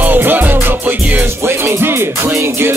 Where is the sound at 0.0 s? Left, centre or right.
Right.